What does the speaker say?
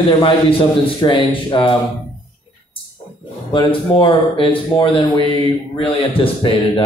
There might be something strange, but it's more than we really anticipated.